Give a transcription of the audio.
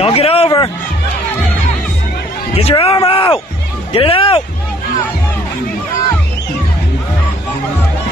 Don't get over. Get your arm out. Get it out.